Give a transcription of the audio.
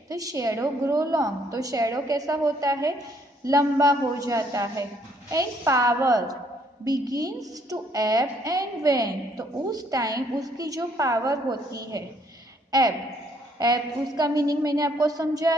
तो shadow grow long, तो shadow कैसा होता है? लंबा हो जाता है। And power begins to ebb and wane, तो उस टाइम उसकी जो पावर होती है, एब, एब उसका मीनिंग मैंने आपको समझा।